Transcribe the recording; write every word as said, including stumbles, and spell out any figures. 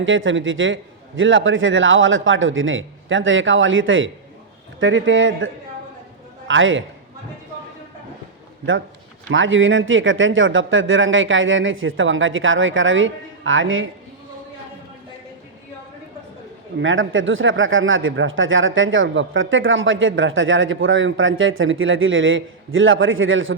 पंचायत समितीचे जिल्हा परिषदेला अहवालच पाठवते नाही. त्यांचा एक अहवाल इथं आहे, तरी ते द- आहे. द माझी विनंती आहे का त्यांच्यावर दप्तर दिरंगाई कायद्याने शिस्तभंगाची कारवाई करावी. आणि मॅडम, ते दुसऱ्या प्रकरणात आहे भ्रष्टाचार, त्यांच्यावर ब- प्रत्येक ग्रामपंचायत भ्रष्टाचाराचे पुरावे पंचायत समितीला दिलेले, जिल्हा परिषदेला सुद्धा.